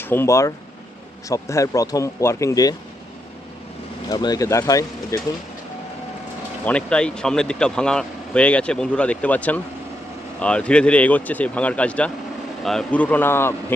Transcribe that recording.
সোমবার, সপ্তাহের প্রথম ওয়ার্কিং ডে। আপনাদেরকে দেখাই, দেখুন অনেকটাই সামনের দিকটা ভাঙা হয়ে গেছে বন্ধুরা, দেখতে পাচ্ছেন। আর ধীরে ধীরে এগোচ্ছে সেই ভাঙার কাজটা। আর পুরোটা না।